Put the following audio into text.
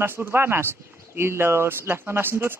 Urbanas y las zonas industriales.